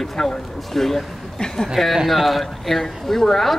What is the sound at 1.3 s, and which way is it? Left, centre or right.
Speech, centre.